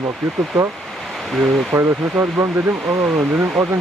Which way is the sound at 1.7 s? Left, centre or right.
Right.